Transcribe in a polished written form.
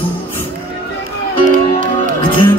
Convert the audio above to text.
Gdy